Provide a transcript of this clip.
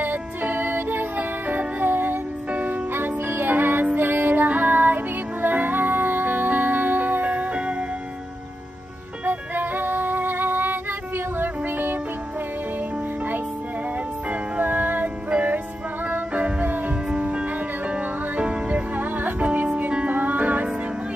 To the heavens as he asked that I be blessed. But then I feel a ripping pain. I sense the blood burst from my veins, and I wonder how this could possibly.